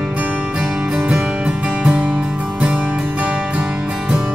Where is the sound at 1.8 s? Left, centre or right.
Centre.